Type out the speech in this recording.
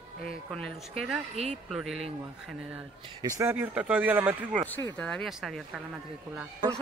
Con el euskera y plurilingüe en general. ¿Está abierta todavía la matrícula? Sí, todavía está abierta la matrícula.